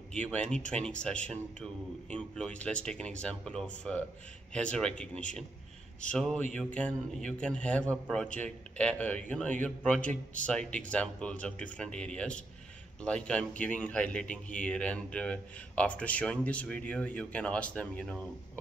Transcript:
Give any training session to employees. Let's take an example of hazard recognition. So you can have a project, your project site examples of different areas, like I'm giving highlighting here, and after showing this video you can ask them,